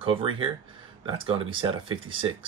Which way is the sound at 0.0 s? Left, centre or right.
Centre.